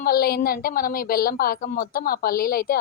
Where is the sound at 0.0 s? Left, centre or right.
Left.